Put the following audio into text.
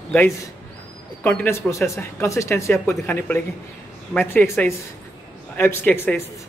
Guys continuous process है, consistency आपको दिखानी पड़ेगी। मैं 3 एक्सरसाइज, एब्स की एक्सरसाइज।